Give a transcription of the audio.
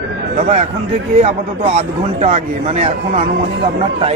দাদা, এখন থেকে আপাতত আধ ঘন্টা আগে, মানে এখন আনুমানিক আপনার টাইম।